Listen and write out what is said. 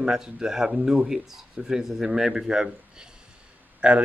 Matches that have no hits. So for instance, maybe if you have added.